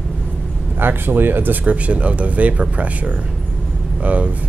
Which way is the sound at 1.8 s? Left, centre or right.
Right.